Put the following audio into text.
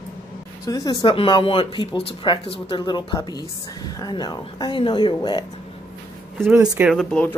So this is something I want people to practice with their little puppies. I know you're wet. He's really scared of the blow